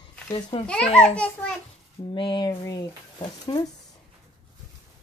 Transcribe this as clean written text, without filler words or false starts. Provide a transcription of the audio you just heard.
This one says Merry Christmas.